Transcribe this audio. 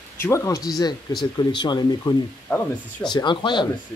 Tu vois, quand je disais que cette collection, elle est méconnue. Ah non, mais c'est sûr. C'est incroyable.